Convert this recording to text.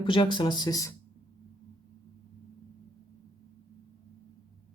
Yapacaksınız siz.